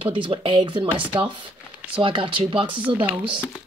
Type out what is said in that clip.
Put these with eggs in my stuff. So I got 2 boxes of those.